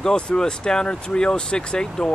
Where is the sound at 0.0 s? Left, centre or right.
Centre.